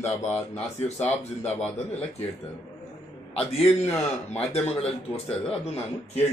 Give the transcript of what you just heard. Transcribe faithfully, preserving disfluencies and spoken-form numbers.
ಜಿಂದಾಬಾದ್, ನಾಸೀರ್ ಸಾಬ್ ಜಿಂದಾಬಾದ್ ಅಂತ ಎಲ್ಲ ಕೇಳ್ತಾ ಇದ್ರು. ಅದೇನು ಮಾಧ್ಯಮಗಳಲ್ಲಿ ತೋರಿಸ್ತಾ ಇದ್ದಾರೆ, ಅದು ನಾನು ಕೇಳಿ.